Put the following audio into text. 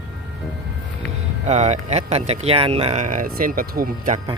แอดปั่นจักรยานมาเส้นปทุมจากปาก